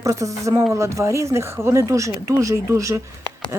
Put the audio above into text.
Просто замовила два різних. Вони дуже, дуже і дуже.